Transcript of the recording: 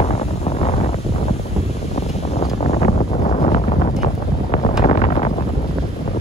(no speech)